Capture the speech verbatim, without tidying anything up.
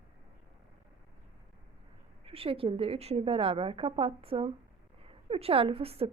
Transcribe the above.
Şu şekilde üçünü beraber kapattım. Üçerli fıstık.